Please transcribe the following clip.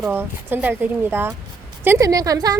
전달 드립니다. 젠틀맨 감사합니다.